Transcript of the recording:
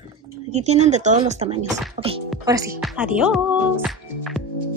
Aquí tienen de todos los tamaños. Ok, ahora sí. Adiós.